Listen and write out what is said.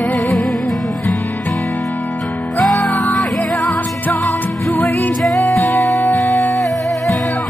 Oh, yeah, she talks to angels.